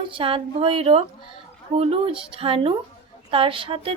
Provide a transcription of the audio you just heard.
চাঁদ ভৈরব, ফুলু ঝানু, তার সাথে।